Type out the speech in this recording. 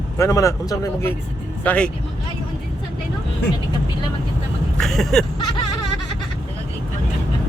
Nga naman na, unsa man mo kahig? Di man kayo ang GenSan day, no? Kani kapila man kita mag. Nagaglikod.